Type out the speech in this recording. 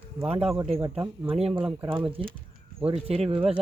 வாண்டாக்கோட்டை வட்டம் மணியம்பலம் கிராமத்தில் ஒரு சிறு விவசாய.